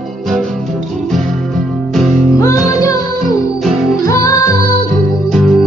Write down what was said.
Menyeru lagu.